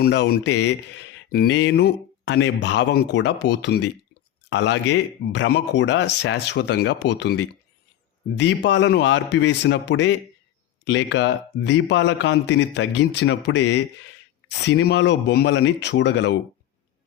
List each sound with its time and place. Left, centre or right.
0.0 s speech: left